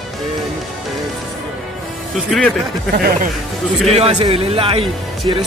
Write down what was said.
Suscríbete. Suscríbanse, denle like. Si eres